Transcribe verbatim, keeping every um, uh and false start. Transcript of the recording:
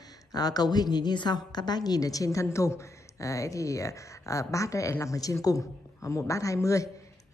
À, cấu hình thì như sau, các bác nhìn ở trên thân thùng. Đấy, thì à, bát đây nằm ở trên cùng, một bát hai mươi.